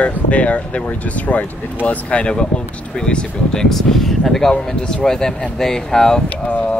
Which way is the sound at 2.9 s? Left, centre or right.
Centre.